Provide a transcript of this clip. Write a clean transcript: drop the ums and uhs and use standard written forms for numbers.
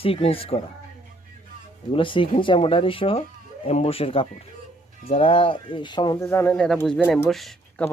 Sequence করা, এগুলো sequence embroidery সহ এমবোসের কাপড়। যারা এই সম্বন্ধে জানেন এরা বুঝবেন এমবোস কাপড়।